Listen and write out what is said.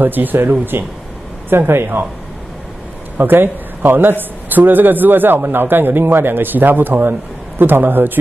脊髓路径，这样可以哈。OK，好，那除了这个之外，在我们脑干有另外两个其他不同的核区。